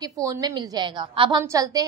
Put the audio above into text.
Phone में मिल जाएगा। अब हम चलते हैं।